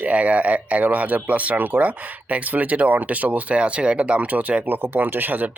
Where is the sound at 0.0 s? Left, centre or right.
Right.